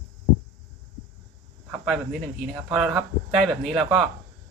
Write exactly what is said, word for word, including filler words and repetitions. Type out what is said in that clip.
พับไปแบบนี้หนึ่งทีนะครับ พอเราพับได้แบบนี้เราก็